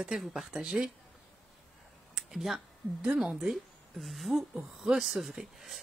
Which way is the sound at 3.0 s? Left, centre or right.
Centre.